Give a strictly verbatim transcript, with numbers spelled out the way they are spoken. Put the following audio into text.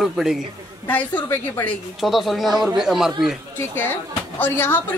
पड़ेगी। ढाई सौ रुपए की पड़ेगी। चौदह सौ निन्यानवे रुपये M R P है। ठीक है। और यहाँ पर।